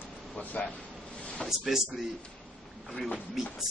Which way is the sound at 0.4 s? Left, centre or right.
Left.